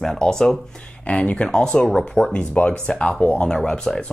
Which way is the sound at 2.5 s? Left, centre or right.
Left.